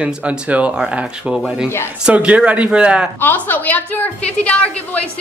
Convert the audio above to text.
Until our actual wedding. Yes. So get ready for that. Also, we have to do our $50 giveaway soon.